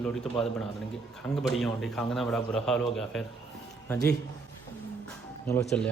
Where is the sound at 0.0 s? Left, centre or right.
Centre.